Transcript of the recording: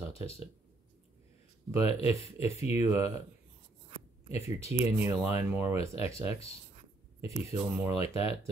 Autistic. But if you're T and you align more with XX, if you feel more like that,